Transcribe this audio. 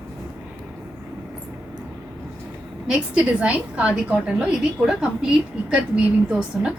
Next design khadi కాటన్లో, ఇది కూడా కంప్లీట్ ఇక్కత్ వీవింగ్తో వస్తున్న.